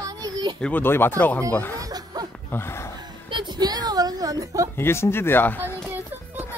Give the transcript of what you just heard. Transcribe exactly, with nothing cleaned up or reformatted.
일부러 너희 맡으라고 한 거야. 내 뒤에서 말하시면 안 돼요? 이게 신지드야. 아니 이게.